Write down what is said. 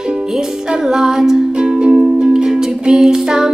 It's a lot to be.